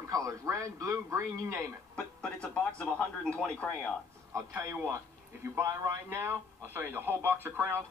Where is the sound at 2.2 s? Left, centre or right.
Centre.